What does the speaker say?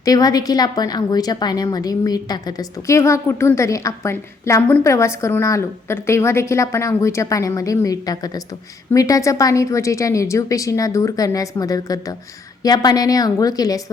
तेव्हा देखील आपण आंघोळीच्या पाण्यामध्ये मीठ टाकत असतो. केव्हा कुठून तरी आपण लांबून प्रवास करून आलो तर तेव्हा देखील आपण आंघोळीच्या पाण्यामध्ये मीठ टाकत असतो. मिठाचं पाणी त्वचेच्या निर्जीव पेशींना दूर करण्यास मदत करतं. या पाण्याने आंघोळ केल्यास.